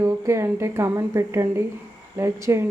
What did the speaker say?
Okay అంటే comment పెట్టండి, like చేయండి.